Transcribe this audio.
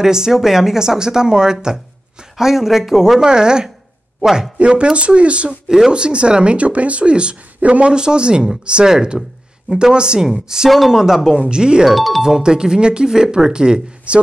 Apareceu bem, a amiga sabe que você tá morta. Ai, André, que horror, mas é. Uai, eu penso isso. Eu, sinceramente, eu penso isso. Eu moro sozinho, certo? Então, assim, se eu não mandar bom dia, vão ter que vir aqui ver, porque se eu